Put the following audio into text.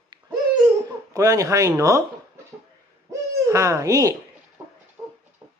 小屋に入んの？はい。